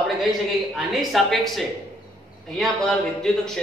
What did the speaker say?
આપણે કહી શકીએ કે આની સાપેક્ષે અહીંયા પર વિદ્યુત ક્ષેત્ર.